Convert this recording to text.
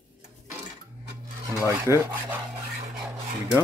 And like that, we done.